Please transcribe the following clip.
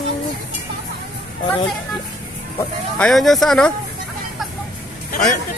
Ayaw nyo sa ano? Ayaw.